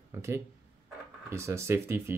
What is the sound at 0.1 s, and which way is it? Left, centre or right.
Speech, centre.